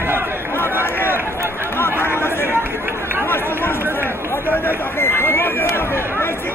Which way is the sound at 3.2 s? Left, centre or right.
Left.